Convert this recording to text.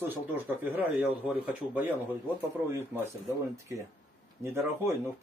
Слышал тоже, как играю, я вот говорю, хочу баян, он говорит, вот попробуй Вильтмастер, довольно-таки недорогой, но в